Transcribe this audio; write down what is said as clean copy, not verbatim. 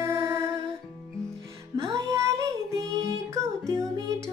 मायाले दिएको त्यो मिठो।